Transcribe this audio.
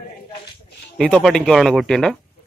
నీతో పాటు ఇంకెవరైనా కొట్టిండా?